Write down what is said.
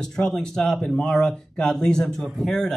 Troubling stop in Marah, God leads them to a paradise.